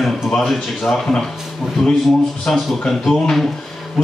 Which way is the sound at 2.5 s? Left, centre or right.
Centre.